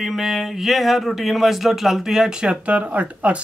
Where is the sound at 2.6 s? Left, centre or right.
Right.